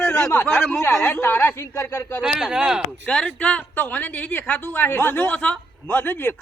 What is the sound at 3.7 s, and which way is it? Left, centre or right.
A woman's voice, left.